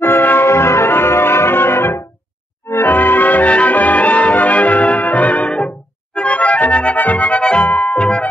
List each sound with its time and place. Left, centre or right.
0.0 s music: left
0.5 s music: left